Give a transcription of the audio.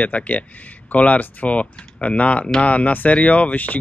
Takie kolarstwo na serio, wyścigowe.